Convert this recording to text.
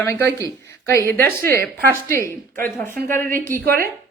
জামাই কয় কি, কয় এদেশে ফার্স্টেই কয় ধর্ষণকারীরা কি করে?